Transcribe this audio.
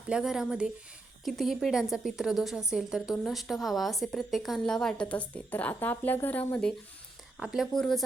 आपल्या घरामध्ये कितीही पिढ्यांचा पितृदोष असेल तर तो नष्ट व्हावा असे प्रत्येकाला वाटत असते. तर आता आपल्या घरामध्ये आपल्या पूर्वजांना.